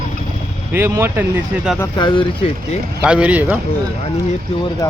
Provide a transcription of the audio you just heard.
हे मोठ्यांचे दादा, कावेरीचे आहेत ते. कावेरी आहे का? हो, आणि हे प्युअर.